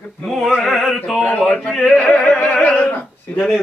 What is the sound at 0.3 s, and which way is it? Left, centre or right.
Opera, centre.